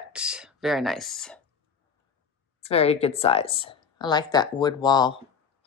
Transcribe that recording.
Very nice. It's very good size. I like that wood wall.